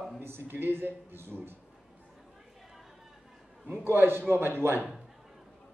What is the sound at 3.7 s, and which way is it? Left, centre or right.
A man's voice, right.